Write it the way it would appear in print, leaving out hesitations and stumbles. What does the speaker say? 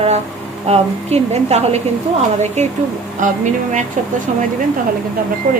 কিনবেন তাহলে কিন্তু আমাদেরকে একটু মিনিমাম এক সপ্তাহ সময় দিবেন, তাহলে কিন্তু আমরা করে।